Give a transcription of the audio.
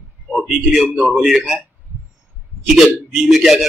और बी के लिए हम नॉर्मली रखा है, ठीक है। बी में क्या कर